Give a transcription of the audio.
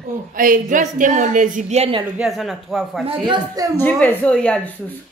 Grâce Temo lesbienne alobi aza na trois voitures, jeep ezoya lisusu.